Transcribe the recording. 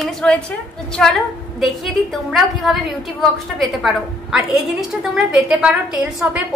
জিনিস রয়েছে। তো চলো দেখিয়ে দিই তোমরাও কিভাবে বিউটি বক্সটা পেতে পারো। আর এই জিনিসটা তোমরা পেতে পারো টেল শপে।